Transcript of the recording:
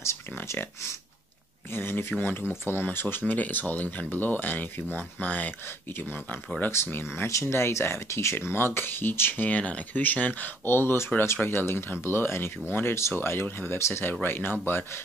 That's pretty much it. And if you want to follow my social media, it's all linked down below. And if you want my YouTube Murghan products, me merchandise, I have a t-shirt, mug, keychain, and a cushion. All those products right are linked down below. And if you want it, so I don't have a website right now, but